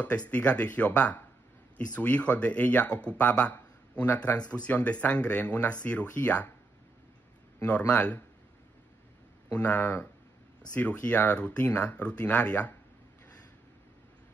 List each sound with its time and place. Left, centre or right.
0.3 s speech: centre
7.6 s speech: centre
9.5 s speech: centre